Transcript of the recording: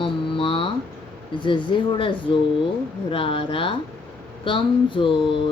मम्मा, ज़ज़े होड़ा ज़ो, रारा, कमज़ोर।